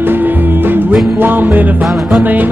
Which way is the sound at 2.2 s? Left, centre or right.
Right.